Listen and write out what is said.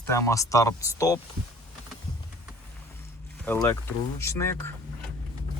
Тема старт-стоп, електроручник.